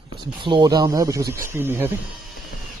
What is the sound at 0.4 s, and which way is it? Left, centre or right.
Speech, centre.